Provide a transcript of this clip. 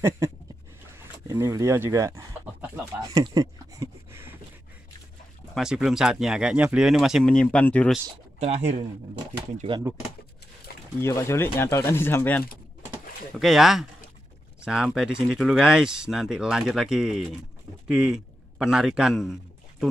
Ini beliau juga masih belum saatnya. Kayaknya beliau ini masih menyimpan jurus terakhir ini untuk ditunjukkan. Duh. Iya Pak Joli, nyantol tadi sampean. Oke ya. Sampai di sini dulu guys. Nanti lanjut lagi di penarikan.